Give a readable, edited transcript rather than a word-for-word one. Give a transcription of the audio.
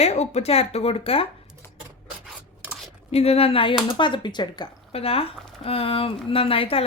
ഉപ്പ് ചേർത്ത് കൊടുക്കുക. ഇത് നന്നായി ഒന്ന് പതപ്പിച്ചെടുക്കുക. അപ്പോൾ ഇതാ നന്നായി.